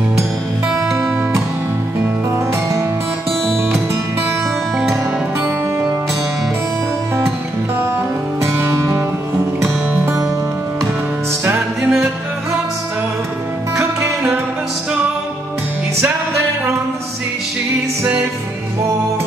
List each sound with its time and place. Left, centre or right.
2.5 s music: right
3.3 s music: centre
7.2 s music: right
11.4 s music: right